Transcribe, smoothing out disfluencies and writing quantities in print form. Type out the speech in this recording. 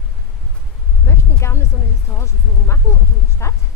Möchten gerne so eine historische Führung machen, auch in der Stadt.